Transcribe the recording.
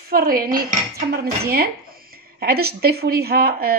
يعني تحمر مزيان، عادش تضيفوا ليها.